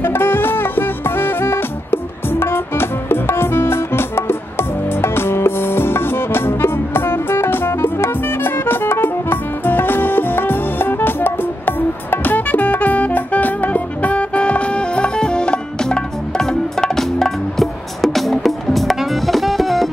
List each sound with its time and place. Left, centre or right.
0.0 s music: left; by 19.9 s centre